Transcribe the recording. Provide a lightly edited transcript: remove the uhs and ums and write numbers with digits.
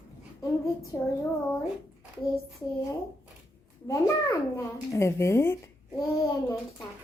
Şimdi çocuğun yeşil. Değil mi anne? Evet. Ye.